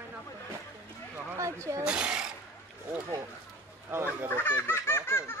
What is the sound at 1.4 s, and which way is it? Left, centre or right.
Speech, right.